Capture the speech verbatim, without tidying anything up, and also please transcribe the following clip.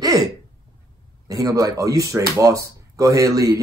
Yeah. And he gonna be like, oh, you straight, boss. Go ahead and leave.